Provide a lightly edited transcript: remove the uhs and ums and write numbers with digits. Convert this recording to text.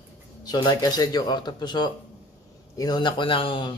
So like I said, yung octopus ho, inuna ko ng